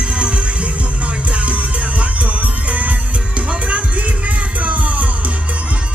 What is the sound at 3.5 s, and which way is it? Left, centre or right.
Music, right.